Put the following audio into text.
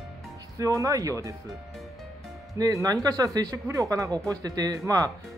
必要ないようです。で、何かしら接触不良かなんか起こしてて、まあ、